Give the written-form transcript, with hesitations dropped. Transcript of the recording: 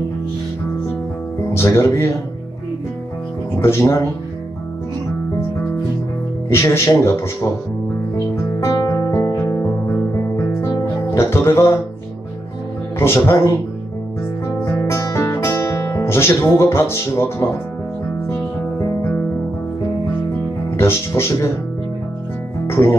Zegar bije godzinami i się sięga po szkło. Jak to bywa, proszę pani, że się długo patrzy w okno. Deszcz po szybie płynie.